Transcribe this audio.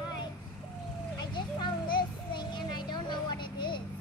I just found this thing and I don't know what it is.